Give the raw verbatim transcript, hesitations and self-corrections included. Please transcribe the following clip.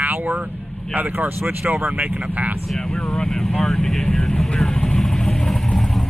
Hour, yeah. Had the car switched over and making a pass. Yeah, we were running it hard to get here. We were.